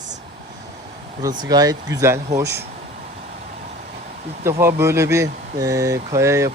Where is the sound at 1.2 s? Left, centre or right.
Centre.